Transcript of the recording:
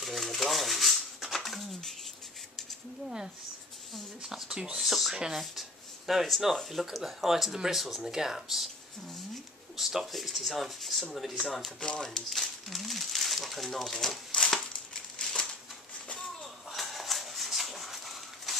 In the blinds. Yes. As long as it's not too suctiony. No, it's not. If you look at the height of the bristles and the gaps, stop it. It's designed. Some of them are designed for blinds, like a nozzle. This one.